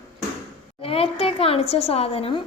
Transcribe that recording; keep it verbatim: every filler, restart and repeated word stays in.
നേരത്തെ കാണിച്ച സാധനം.